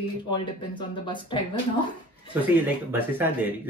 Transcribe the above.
It all depends on the bus driver now. So see, like buses are there.